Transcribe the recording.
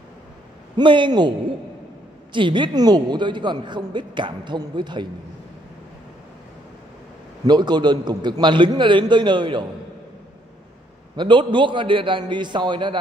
Mê ngủ, chỉ biết ngủ thôi chứ còn không biết cảm thông với thầy mình. Nỗi cô đơn cùng cực mà lính nó đến tới nơi rồi, nó đốt đuốc, nó đang đi soi, nó đang.